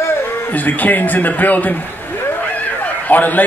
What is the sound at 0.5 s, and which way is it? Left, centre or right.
Speech, left.